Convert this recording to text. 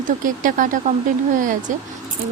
তো কেকটা কাটা কমপ্লিট হয়ে গেছে।